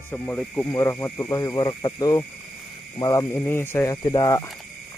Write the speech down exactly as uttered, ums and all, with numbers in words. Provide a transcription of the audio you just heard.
Assalamualaikum warahmatullahi wabarakatuh. Malam ini saya tidak.